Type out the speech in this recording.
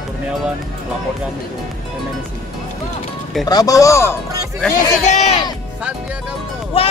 Kurniawan melaporkan untuk MNC. Prabowo Presiden. Sandiaga Uno.